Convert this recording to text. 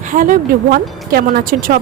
Hello everyone, কেমন আছেন সবাই?